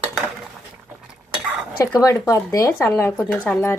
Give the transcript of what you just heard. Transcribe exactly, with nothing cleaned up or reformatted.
చిక్కబడిపోద్ది చల్ల కొంచెం చల్లారి.